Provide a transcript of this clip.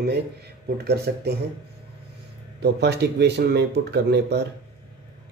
में पुट कर सकते हैं। तो फर्स्ट इक्वेशन में पुट करने पर।